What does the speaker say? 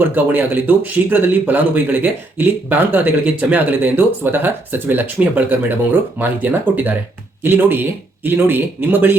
ವರ್ಗಾವಣೆ ಆಗಲಿದ್ದು, ಶೀಘ್ರದಲ್ಲಿ ಫಲಾನುಭವಿಗಳಿಗೆ ಇಲ್ಲಿ ಬ್ಯಾಂಕ್ ಖಾತೆಗಳಿಗೆ ಜಮೆ ಆಗಲಿದೆ ಎಂದು ಸ್ವತಃ ಸಚಿವೆ ಲಕ್ಷ್ಮಿ ಹೆಬ್ಬಾಳ್ಕರ್ ಮೇಡಮ್ ಅವರು ಮಾಹಿತಿಯನ್ನ ಕೊಟ್ಟಿದ್ದಾರೆ. ಇಲ್ಲಿ ನೋಡಿ, ನಿಮ್ಮ ಬಳಿ.